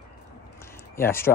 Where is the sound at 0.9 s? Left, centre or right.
Centre.